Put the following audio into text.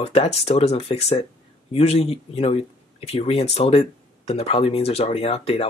If that still doesn't fix it, usually, if you reinstalled it, then that probably means there's already an update out.